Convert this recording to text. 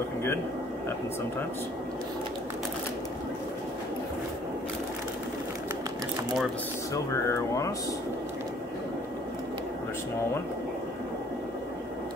Looking good. Happens sometimes. Here's some more of the silver arowanas. Another small one.